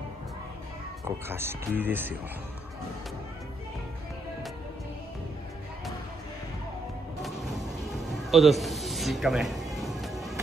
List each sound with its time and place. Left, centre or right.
1.0 s speech: centre
8.3 s music: centre